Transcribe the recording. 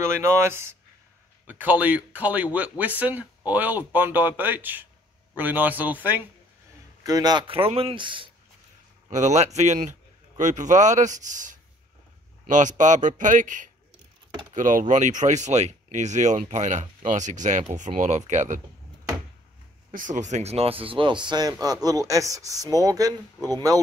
Really nice. The Collie Wissen oil of Bondi Beach. Really nice little thing. Gunnar Krumins, another Latvian group of artists. Nice Barbara Peak. Good old Ronnie Priestley, New Zealand painter. Nice example from what I've gathered. This little thing's nice as well. Sam, little S. Smorgon, little Mel.